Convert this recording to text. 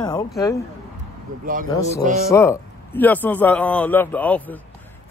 Okay. That's what's up. Yeah, since I left the office.